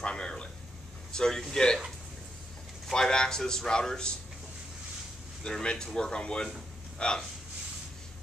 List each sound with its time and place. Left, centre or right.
0.0 s a sound: centre
1.1 s a man's voice: centre
2.9 s a man's voice: centre
5.4 s a man's voice: centre